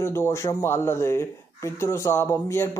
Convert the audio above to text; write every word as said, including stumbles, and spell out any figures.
தோஷம் அல்லது பித்ரு சாபம் ஏற்படும்.